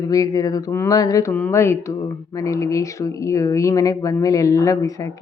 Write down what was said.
ಬೇಡದಿರೋದು ತುಂಬ ಅಂದರೆ ತುಂಬ ಇತ್ತು ಮನೇಲಿ ವೇಸ್ಟು. ಈ ಮನೆಗೆ ಬಂದಮೇಲೆ ಎಲ್ಲ ಬಿಸಾಕಿ.